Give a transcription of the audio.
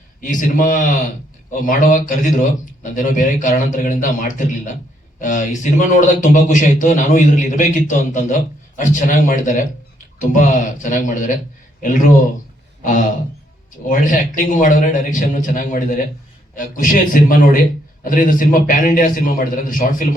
ಈ ಸಿನಿಮಾ ಮಾಡುವಾಗ ಕರೆದಿದ್ರು, ನಂದೇನೋ ಬೇರೆ ಕಾರಣಾಂತರಗಳಿಂದ ಮಾಡ್ತಿರ್ಲಿಲ್ಲ. ಈ ಸಿನಿಮಾ ನೋಡಿದಾಗ ತುಂಬಾ ಖುಷಿ ಆಯ್ತು. ನಾನು ಇದ್ರಲ್ಲಿ ಇರಬೇಕಿತ್ತು ಅಂತಂದು. ಅಷ್ಟು ಚೆನ್ನಾಗಿ ಮಾಡಿದ್ದಾರೆ, ತುಂಬಾ ಚೆನ್ನಾಗಿ ಮಾಡಿದ್ದಾರೆ ಎಲ್ಲರೂ. ಒಳ್ಳೆ ಆಕ್ಟಿಂಗ್ ಮಾಡಿದ್ರೆ, ಡೈರೆಕ್ಷನ್ ಚೆನ್ನಾಗಿ ಮಾಡಿದ್ದಾರೆ. ಖುಷಿ ಆಯ್ತು ಸಿನಿಮಾ ನೋಡಿ. ಅಂದ್ರೆ ಇದು cinema PAN India cinema ಮಾಡಿದ್ದಾರೆ, ಅಂದ್ರೆ ಶಾರ್ಟ್ ಫಿಲ್ಮ್.